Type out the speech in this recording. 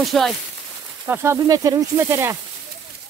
Şöyle. Kaşar 1 metre, 3 metre.